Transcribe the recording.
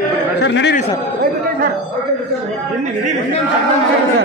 Sir ನಡೀರಿ sir. Sir ನಡೀರಿ sir.